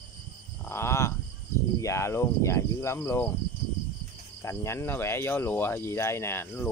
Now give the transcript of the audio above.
Đó, siêu già luôn, già dữ lắm luôn. Cành nhánh nó bẻ gió lùa hay gì đây nè, nó lùa.